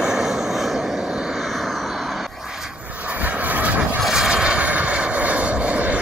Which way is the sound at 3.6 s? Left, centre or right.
Right.